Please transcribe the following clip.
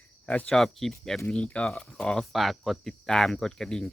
ถ้าชอบคลิปแบบนี้ก็ขอฝากกดติดตามกดกระดิ่ง